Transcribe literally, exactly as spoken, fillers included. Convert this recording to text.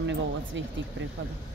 Nivou od svih tih prihoda.